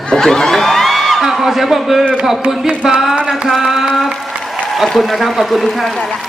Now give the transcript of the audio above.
โอเคไหม ขอเสียงปรบมือขอบคุณพี่ฟ้านะครับ ขอบคุณนะครับ ขอบคุณทุกท่าน